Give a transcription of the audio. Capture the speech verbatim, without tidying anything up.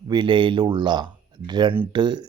വിലയിലുള്ള രണ്ട്.